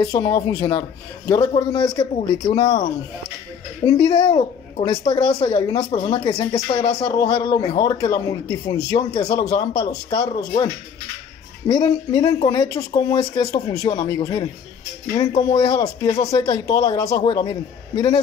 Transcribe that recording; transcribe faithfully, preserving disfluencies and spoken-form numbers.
Eso no va a funcionar. Yo recuerdo una vez que publiqué una, un video con esta grasa y había unas personas que decían que esta grasa roja era lo mejor, que la multifunción, que esa la usaban para los carros. Bueno, miren, miren con hechos cómo es que esto funciona, amigos. Miren, miren cómo deja las piezas secas y toda la grasa afuera. Miren, miren eso.